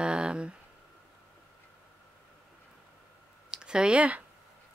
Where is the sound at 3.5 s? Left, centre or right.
Centre.